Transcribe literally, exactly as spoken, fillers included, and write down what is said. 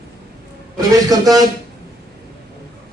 प्रवेश करतात.